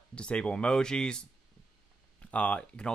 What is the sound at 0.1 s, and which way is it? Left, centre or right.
Speech, left.